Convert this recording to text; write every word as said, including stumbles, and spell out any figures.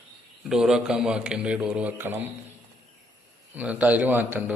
Door വെക്കാൻ ബാക്കിയുണ്ട്, door വെക്കണം. ടൈല് മാറ്റണ്ട്.